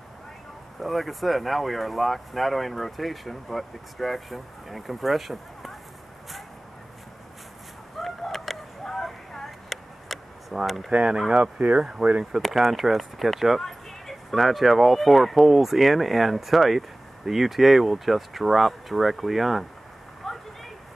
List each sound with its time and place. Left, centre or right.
0.7 s speech: centre
8.0 s a sound: centre
10.5 s speech: centre
10.9 s speech: centre
11.5 s speech: right
12.4 s speech: centre
20.2 s a sound: centre